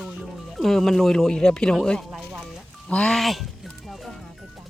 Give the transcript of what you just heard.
เออ มันโรยโรยอีกแล้วพี่น้องเอ้ย ออกหลายวันแล้ว ว้าย เราก็หาไปตาม